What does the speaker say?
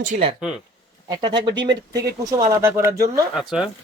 ছিলার। একটা থাকবে ডিমের থেকে কুসুম আলাদা করার জন্য। আচ্ছা।